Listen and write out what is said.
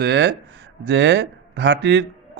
যে 30